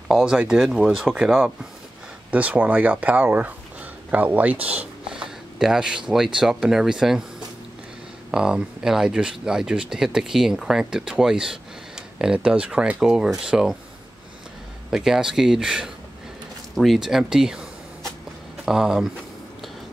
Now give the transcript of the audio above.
All I did was hook it up. This one I got power, got lights, dash lights up and everything. And I just hit the key and cranked it twice, and it does crank over. So the gas gauge reads empty.